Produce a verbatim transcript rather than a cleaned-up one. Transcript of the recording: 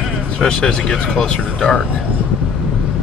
Especially as it gets closer to dark.